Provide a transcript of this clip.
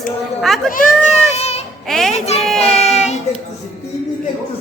আকুতুস, এই যে।